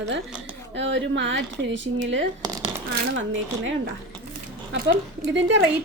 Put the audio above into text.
ഒരു മാറ്റ് ഫിനിഷിങ്ങിൽ ആണ് വന്നേക്കുന്നത് കണ്ടോ. അപ്പം ഇതിന്റെ റേറ്റ്.